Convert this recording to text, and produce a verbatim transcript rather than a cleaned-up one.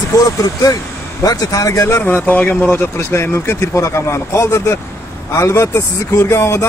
Ko'rib turibdi. Barcha taniganlar mana tog'aga murojaat qilishlari mumkin. Telefon raqamlarini qoldirdi. Albatta sizni ko'rgan odam.